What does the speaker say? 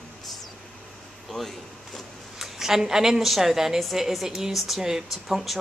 Oi. And in the show then, is it used to punctuate?